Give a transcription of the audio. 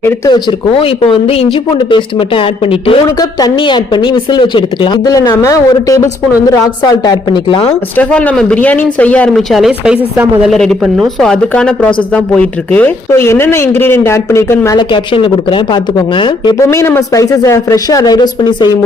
எடுத்து வச்சிருக்கோம். இப்போ வந்து இஞ்சி பூண்டு பேஸ்ட் மட்டும் ஆட் பண்ணிட்டு 3 கப் தண்ணி ஆட் பண்ணி விசில் வச்சு எடுத்துக்கலாம். இதுல நாம 1 டேபிள் ஸ்பூன் வந்து rock salt add பண்ணிக்கலாம். First of all நம்ம பிரியாணின்னு செய்ய ஆரம்பிச்சாலே ஸ்பைசஸ் தான் முதல்ல ரெடி பண்ணணும். ஸோ அதுக்கான ப்ராசஸ் தான் போயிட்டு இருக்கு. ஸோ என்னென்ன இன்கிரீடியன்ட் ஆட் பண்ணிருக்கேன்னு மேல கேப்ஷன்ல கொடுக்குறேன், பாத்துக்கோங்க. எப்பவுமே நம்ம ஸ்பைசஸ் ஃப்ரெஷ்ஷா ட்ரை ரோஸ்ட் பண்ணி செய்யும்.